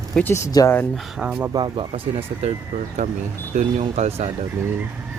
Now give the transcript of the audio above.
Which is dyan, mababa kasi nasa third floor kami. Doon yung kalsada main.